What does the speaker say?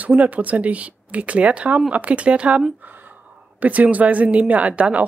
Hundertprozentig geklärt haben, abgeklärt haben, beziehungsweise nehmen ja dann auch